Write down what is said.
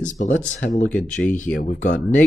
But let's have a look at g here. We've got